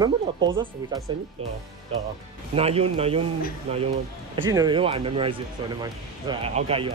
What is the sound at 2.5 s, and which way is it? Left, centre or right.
Speech, centre.